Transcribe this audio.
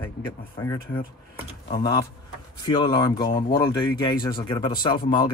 I can get my finger to it. On that fuel alarm gone. What I'll do, guys, is I'll get a bit of self-amalgam.